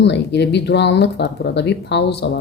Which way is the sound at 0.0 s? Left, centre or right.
Left.